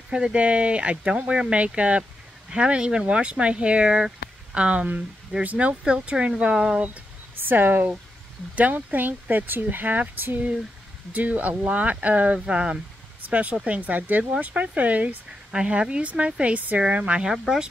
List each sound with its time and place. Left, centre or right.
0.1 s speech: right
7.4 s speech: right
15.5 s speech: centre
17.2 s speech: centre